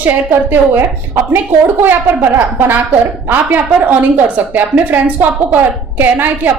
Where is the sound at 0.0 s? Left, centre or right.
Right.